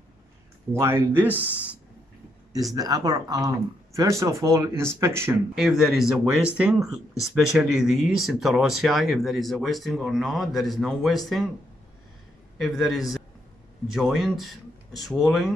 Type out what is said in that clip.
While this is the upper arm. First of all, inspection. If there is a wasting, especially these interossei, if there is a wasting or not, there is no wasting. If there is joint swelling.